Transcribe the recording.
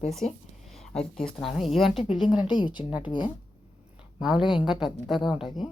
చెప్పేసి అయితే తీస్తున్నాను. ఇవంటే బిల్డింగ్లు అంటే ఇవి చిన్నటివి, మామూలుగా ఇంకా పెద్దగా ఉంటుంది.